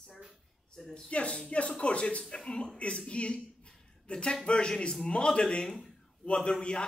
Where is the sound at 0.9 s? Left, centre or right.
Left.